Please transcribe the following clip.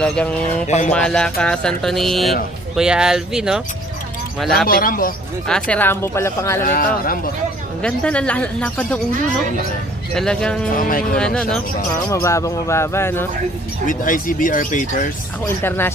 Talagang pangmalakasan to ni Kuya Alvin, no? Malapit. Rambo, Rambo. Ah, si Rambo pala pangalan nito. Rambo. Ang ganda, ang lapad ng ulo, no? Talagang, ano, no? Oo, mababang mababa, no? With ICBR papers. Ako, international.